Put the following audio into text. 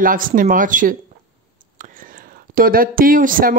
Lastni moči. Toda ti,